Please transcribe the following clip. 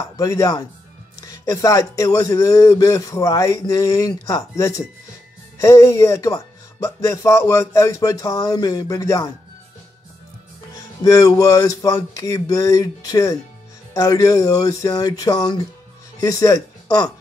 Break it down. In fact, it was a little bit frightening. Huh, listen. Hey, yeah, come on. But they fought with expert timing. Break it down. There was Funky Billy Chin, Elder Chung. He said,